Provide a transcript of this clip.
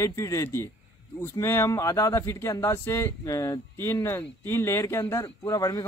1.5 feet रहती है, तो उसमें हम आधा आधा फीट के अंदाज से तीन लेयर के अंदर पूरा वर्मी।